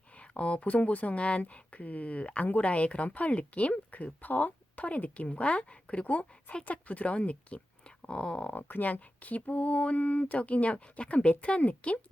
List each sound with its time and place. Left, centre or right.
0.2 s speech: left
8.5 s speech: left